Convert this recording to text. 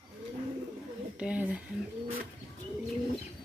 এটা দেখেন।